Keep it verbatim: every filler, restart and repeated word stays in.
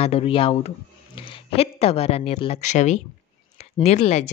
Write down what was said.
ಯಾವುದು? ಹೆತ್ತವರ ನಿರ್ಲಕ್ಷ್ಯವೇ? ನಿರ್ಲಜ್ಜ.